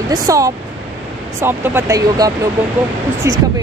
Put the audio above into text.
सौंप, सौंप तो पता ही होगा आप लोगों को, उस चीज़ का पेड़।